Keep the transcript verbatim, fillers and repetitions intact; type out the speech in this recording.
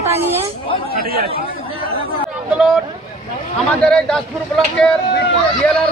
নিয়ে আন্দোলন আমাদের এই দাসপুর ব্লকের বিএলআর।